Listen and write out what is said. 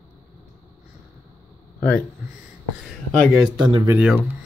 Alright. Alright guys, done the video.